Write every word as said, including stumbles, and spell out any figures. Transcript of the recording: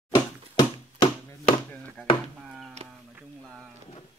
Bên trường các em mà nói chung là.